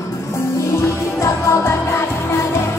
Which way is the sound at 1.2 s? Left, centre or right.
Left.